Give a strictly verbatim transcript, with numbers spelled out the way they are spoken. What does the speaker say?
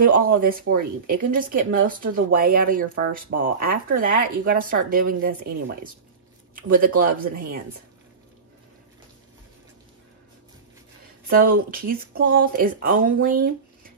Do all of this for you. It can just get most of the way out of your first ball. After that, you gotta start doing this anyways with the gloves and hands. So cheesecloth is only